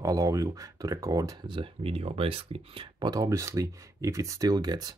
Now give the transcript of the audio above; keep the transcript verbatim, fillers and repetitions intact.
allow you to record the video basically. But obviously, if it still gets